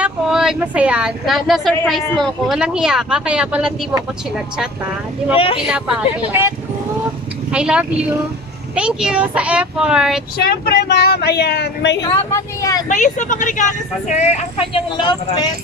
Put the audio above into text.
Ako ay masaya. Na-surprise mo ako. Walang hiya ka, kaya pala hindi mo ako chinachat ha. Hindi mo ako pinabati. I love you. Thank you sa effort. Siyempre, ma'am, ayan, Tama na yan. may isa pang regalo si sir, ang kanyang love pet.